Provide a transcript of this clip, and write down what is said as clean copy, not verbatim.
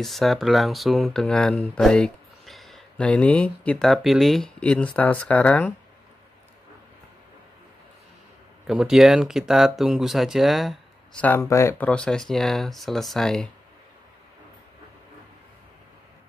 Bisa berlangsung dengan baik. Nah, ini kita pilih install sekarang. Kemudian kita tunggu saja sampai prosesnya selesai.